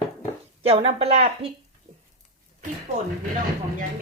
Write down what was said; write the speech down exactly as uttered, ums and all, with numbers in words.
แจ่วน้ำปลาร้าพริก พริกป่นพี่น้องของยาย